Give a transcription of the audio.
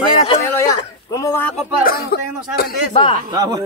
Vaya, ya. ¿Cómo vas a comparar? Bueno, ustedes no saben de eso. Va.